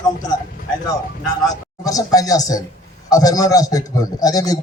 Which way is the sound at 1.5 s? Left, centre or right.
Centre.